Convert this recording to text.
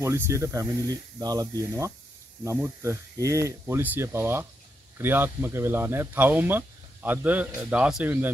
පොලිසියට පැමිණිලි දාලා තියෙනවා. නමුත් ඒ පොලිසිය පවා ක්‍රියාත්මක වෙලා නැහැ. තවම අද 16 වෙනිදා.